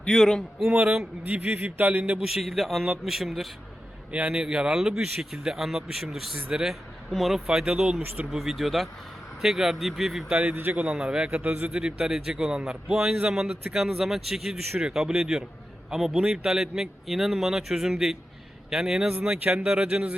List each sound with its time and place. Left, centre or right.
0.0 s a man's voice: centre
1.6 s speech: right
2.1 s a man's voice: centre
4.1 s speech: centre
7.4 s speech: centre
8.0 s speech: right
8.3 s a man's voice: centre
10.3 s speech: right
10.9 s speech: centre
11.4 s speech: right
11.7 s a man's voice: centre